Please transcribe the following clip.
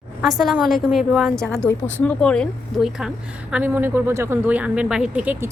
আসসালামু আলাইকুম এভরিওয়ান, যারা দই পছন্দ করেন, দই খান, আমি মনে করব যখন দই আনবেন বাহির থেকে।